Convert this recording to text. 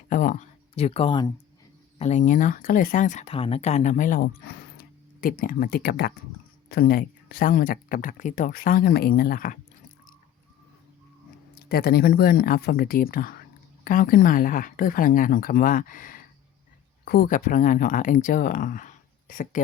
ก็บอกอยู่ก่อน อะไรเงี้ยเนาะก็เลยสร้างสถานการณ์ทำให้เรา ติดเนี่ยมันติดกับดัก ส่วนใหญ่สร้างมาจากกับดักที่ตัวสร้างขึ้นมาเองนั่นแหละค่ะ แต่ตอนนี้เพื่อนๆ up from the deep เนาะก้าวขึ้นมาแล้วค่ะ ด้วยพลังงานของคำว่า คู่กับพลังงานของ Archangel Zadkiel.